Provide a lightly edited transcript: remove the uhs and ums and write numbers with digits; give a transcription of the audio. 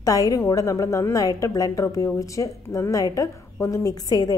തൈരും കൂടെ നമ്മൾ നന്നായിട്ട് ബ്ലെൻഡർ ഉപയോഗിച്ച് നന്നായിട്ട് ഒന്ന് മിക്സ് ചെയ്ത്.